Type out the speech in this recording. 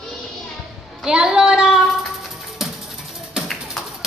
E allora.